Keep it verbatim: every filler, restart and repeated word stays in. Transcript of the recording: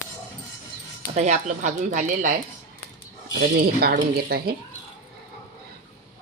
आता हे आपलं भाजून झालेलं आहे. आता मी हे काढून घेत आहे.